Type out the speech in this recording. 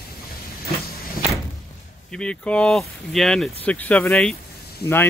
Give me a call again at 678-9.